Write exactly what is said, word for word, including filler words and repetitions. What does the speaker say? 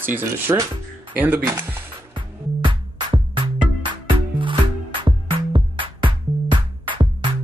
Season the shrimp and the beef.